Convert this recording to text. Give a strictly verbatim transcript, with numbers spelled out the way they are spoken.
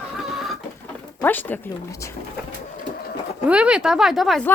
Бачите, як люблять? Ви, ви, давай, давай, зла.